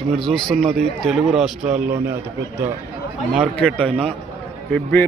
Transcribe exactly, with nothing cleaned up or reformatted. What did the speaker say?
మీరు చూస్తున్నది తెలుగు రాష్ట్రాల్లోనే అతిపెద్ద మార్కెట్ అయిన పెబ్బేరు.